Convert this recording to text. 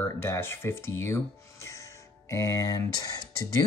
R-50U. And to do